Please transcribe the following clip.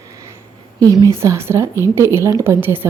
ఏమే సహస్ర, ఏంటి ఇలాంటి పని చేశావు?